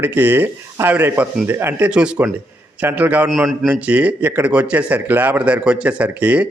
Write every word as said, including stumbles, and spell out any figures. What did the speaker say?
ఆవిరైపోతుంది. అంటే చూసుకోండి, సెంట్రల్ గవర్నమెంట్ నుంచి ఇక్కడికి వచ్చేసరికి, లేబర్ దగ్గరికి వచ్చేసరికి.